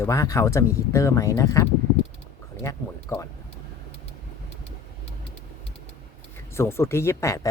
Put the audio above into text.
ว่าเขาจะมีฮีเตอร์ไหมนะครับ ขออนุญาตหมุนก่อน สูงสุดที่ 28 แปล